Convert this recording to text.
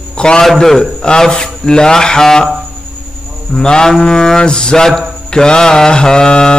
Qad aflaha man zakkaha.